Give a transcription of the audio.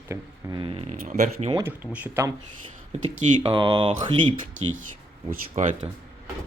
Верхній одяг, тому що там, ну, такий хліпкий. Ой, чекайте.